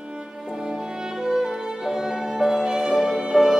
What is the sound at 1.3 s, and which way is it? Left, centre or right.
Music, centre.